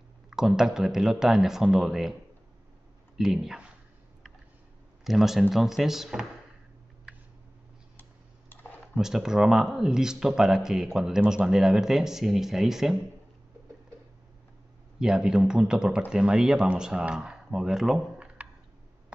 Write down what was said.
Contacto de pelota en el fondo de línea. Tenemos entonces nuestro programa listo para que cuando demos bandera verde se inicialice. Ya ha habido un punto por parte de María, vamos a moverlo.